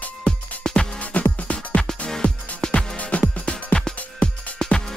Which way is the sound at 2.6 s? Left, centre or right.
Left.